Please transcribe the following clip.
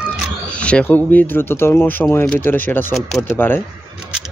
সে খুবই দ্রুততম সময়ের ভিতরে সেটা সলভ করতে পারে।